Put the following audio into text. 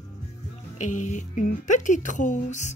Et une petite rose.